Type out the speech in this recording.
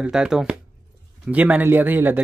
मिलता है। तो ये मैंने लिया था, ये लेदर।